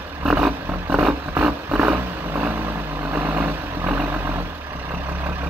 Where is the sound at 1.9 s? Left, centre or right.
Right.